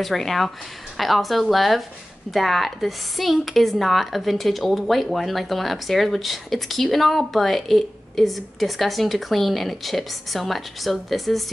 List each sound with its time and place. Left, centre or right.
0.0 s speech: centre